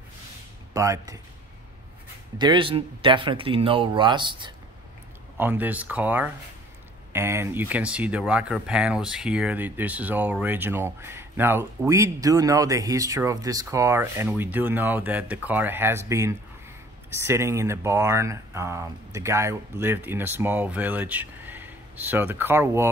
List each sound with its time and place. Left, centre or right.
0.7 s speech: centre
2.3 s speech: centre
5.4 s speech: centre